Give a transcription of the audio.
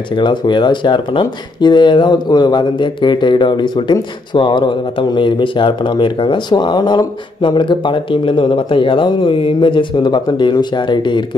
வச்சுக்கலாம். ஸோ ஏதாவது ஷேர் பண்ணால் இது ஏதாவது ஒரு வதந்தியாக கேட்டு ஆகிடும் அப்படின்னு சொல்லிட்டு ஸோ அவரும் வந்து பார்த்தா இன்னும் எதுவுமே ஷேர் பண்ணாமல் இருக்காங்க. ஸோ ஆனாலும் நம்மளுக்கு பல டீம்லேருந்து வந்து பார்த்தா ஏதாவது ஒரு இமேஜஸ் வந்து பார்த்தா டெய்லியும் ஷேர் ஆகிட்டே இருக்குது.